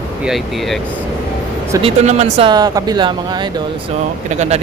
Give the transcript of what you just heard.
PITX. So dito naman sa kabila, mga idol, so kinaganda.